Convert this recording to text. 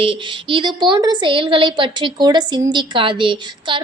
இது போன்ற செயல்களை பற்றி கூட சிந்திக்காதே.